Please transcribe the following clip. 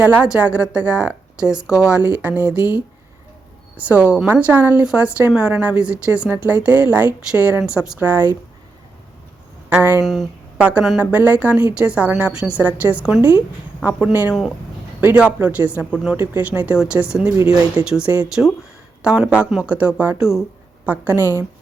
ఎలా జాగ్రత్తగా చేసుకోవాలి అనేది. సో మన ఛానల్ని ఫస్ట్ టైం ఎవరైనా విజిట్ చేసినట్లయితే like, share and subscribe, and పక్కనున్న bell icon hit చేసి ఆల్ అనే ఆప్షన్ సెలెక్ట్ చేసుకోండి. అప్పుడు నేను వీడియో అప్లోడ్ చేసినప్పుడు నోటిఫికేషన్ అయితే వచ్చేస్తుంది, వీడియో అయితే చూసేయచ్చు. తమలపాకు మొక్కతో పాటు పక్కనే.